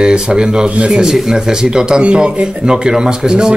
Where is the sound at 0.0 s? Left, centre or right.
Centre.